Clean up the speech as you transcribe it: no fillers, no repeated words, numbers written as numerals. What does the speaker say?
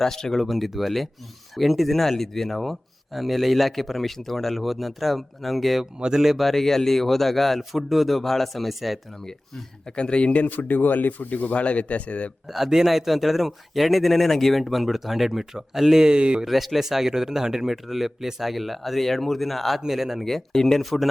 ರಾಷ್ಟ್ರಗಳು ಬಂದಿದ್ವು ಅಲ್ಲಿ. 8 ದಿನ ಅಲ್ಲಿದ್ವಿ ನಾವು. ಆಮೇಲೆ ಇಲಾಖೆ ಪರ್ಮಿಷನ್ ತೊಗೊಂಡು ಅಲ್ಲಿ ಹೋದ ನಂತರ ನಮಗೆ ಮೊದಲನೇ ಬಾರಿಗೆ ಅಲ್ಲಿ ಹೋದಾಗ ಅಲ್ಲಿ ಫುಡ್ಡುದು ಬಹಳ ಸಮಸ್ಯೆ ಆಯಿತು ನಮಗೆ. ಯಾಕಂದರೆ ಇಂಡಿಯನ್ ಫುಡ್ಡಿಗೂ ಅಲ್ಲಿ ಫುಡ್ಡಿಗೂ ಬಹಳ ವ್ಯತ್ಯಾಸ ಇದೆ. ಅದೇನಾಯಿತು ಅಂತ ಹೇಳಿದ್ರೆ, ಎರಡನೇ ದಿನನೇ ನಂಗೆ ಇವೆಂಟ್ ಬಂದ್ಬಿಡ್ತು 100 ಮೀಟ್ರು. ಅಲ್ಲಿ ರೆಸ್ಟ್ಲೆಸ್ ಆಗಿರೋದ್ರಿಂದ 100 ಮೀಟ್ರಲ್ಲಿ ಪ್ಲೇಸ್ ಆಗಿಲ್ಲ. ಆದರೆ 2-3 ದಿನ ಆದಮೇಲೆ ನನಗೆ ಇಂಡಿಯನ್ ಫುಡ್.